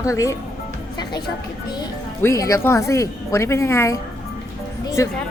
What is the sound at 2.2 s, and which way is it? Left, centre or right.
Speech, centre.